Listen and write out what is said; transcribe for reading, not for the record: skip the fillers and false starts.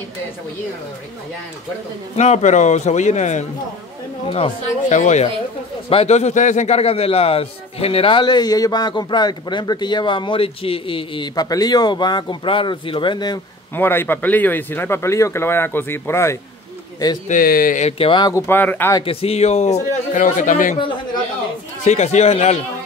Cebollín allá en el puerto. No, pero cebollines, no, cebolla. Va, entonces ustedes se encargan de las generales y ellos van a comprar, que por ejemplo el que lleva morichi y papelillo van a comprar, si lo venden, mora y papelillo, y si no hay papelillo, que lo vayan a conseguir por ahí. El que van a ocupar, ah, quesillo, creo que también. Sí, quesillo general.